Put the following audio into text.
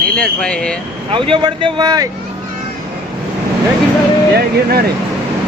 નિલેશભાઈ હે. આવજો બળદેવભાઈ. જય ગિરનારી. જય ગિરનારી.